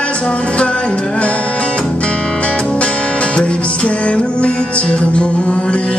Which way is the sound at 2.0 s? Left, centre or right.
Left.